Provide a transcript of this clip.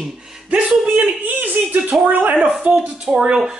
This will be an easy tutorial and a full tutorial.